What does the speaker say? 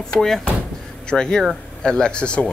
For you, it's right here at Lexus of.